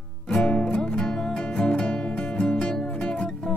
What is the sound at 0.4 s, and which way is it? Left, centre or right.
Music, left.